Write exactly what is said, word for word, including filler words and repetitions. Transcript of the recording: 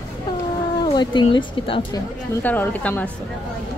Ah, waiting list kita, oke. Bentar baru kita masuk.